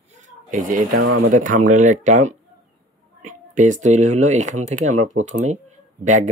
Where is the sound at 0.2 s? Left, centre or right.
Right.